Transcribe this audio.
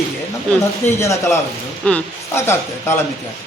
ಹೀಗೆ ನಮಗೊಂದು 15 ಜನ ಕಲಾವಿದರು ಸಾಕಾಗ್ತದೆ ಕಾಲಮಿತಿ ಆಟ.